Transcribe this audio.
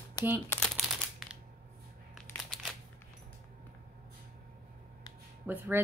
Pink with red.